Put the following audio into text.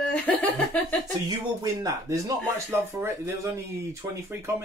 So you will win that. There's not much love for it. There was only 23 comments.